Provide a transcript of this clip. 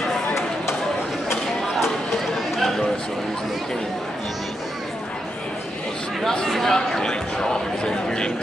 You know that's the only reason they came. Mm-hmm. Yeah, they're all Is that game.